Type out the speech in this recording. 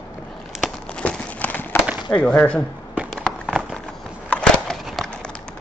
There you go, Harrison.